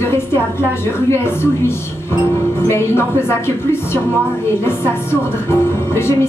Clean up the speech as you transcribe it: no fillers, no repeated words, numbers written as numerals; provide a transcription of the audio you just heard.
De rester à plat, je ruais sous lui. Mais il n'en pesa que plus sur moi et laissa sourdre le.